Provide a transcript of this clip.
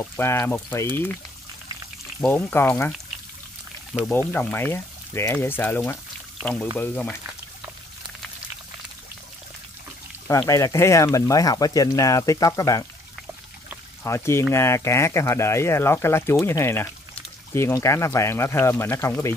Một vỉ 4 con á, 14 đồng mấy á, rẻ dễ sợ luôn á, con bự bự không à. Các bạn, đây là cái mình mới học ở trên TikTok các bạn. Họ chiên cá, cái họ để lót cái lá chuối như thế này nè. Chiên con cá nó vàng, nó thơm mà nó không có bị.